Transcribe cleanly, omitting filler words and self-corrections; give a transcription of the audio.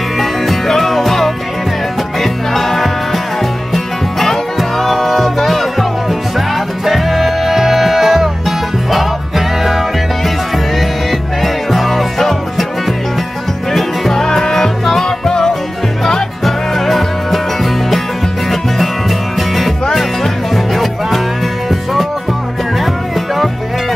You go walking after midnight over on the wrong side of town. Walk down any street, many lost souls you'll meet, whose lives are broken like mine. You find someone you'll find souls wandering out in darkness.